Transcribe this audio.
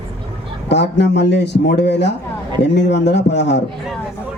Katnam Mallesh 3816.